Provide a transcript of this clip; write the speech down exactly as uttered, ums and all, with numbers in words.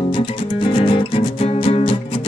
(no speech)